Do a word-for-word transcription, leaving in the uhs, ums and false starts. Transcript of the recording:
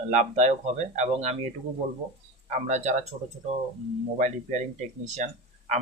লাভদায়ক হবে। এবং আমি এটুকু বলবো, আমরা যারা ছোট ছোট mobile repairing technician.